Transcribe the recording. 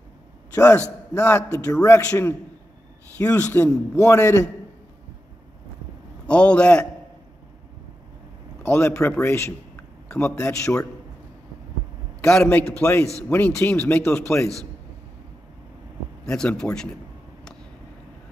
Just not the direction Houston wanted. All that preparation. Come up that short. Got to make the plays. Winning teams make those plays. That's unfortunate.